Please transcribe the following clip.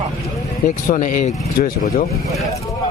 101, જોઈ શકો છો.